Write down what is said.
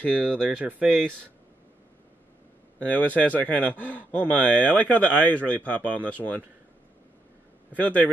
There's her face. And it always has that kind of, oh my, I like how the eyes really pop on this one. I feel like they